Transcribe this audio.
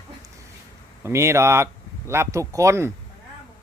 บ่มีดอก รับทุกคน